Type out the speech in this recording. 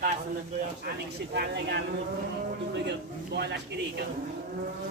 Ani kishi tanlaganini dumiga boylash kerak ekan.